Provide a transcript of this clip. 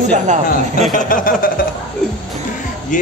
डाला आपने? ये।